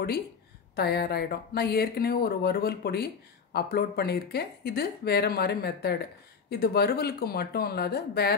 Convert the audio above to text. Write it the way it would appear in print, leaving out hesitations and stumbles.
பொடி தயாராகிடும். நான் ஏற்கனவே ஒரு வறுவல் பொடி அப்லோட் பண்ணியிருக்கேன். இது வேறு மாதிரி மெத்தடு. இது வறுவலுக்கு மட்டும் இல்லாத வேறு.